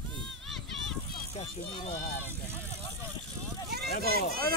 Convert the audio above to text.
2-0 3-2. Ez az!